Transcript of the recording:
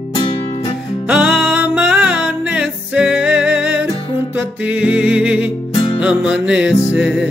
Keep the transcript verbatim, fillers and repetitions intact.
Amanecer junto a ti, amanecer.